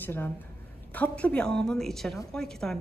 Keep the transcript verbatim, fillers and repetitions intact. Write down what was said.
İçeren, tatlı bir anını içeren on iki tane.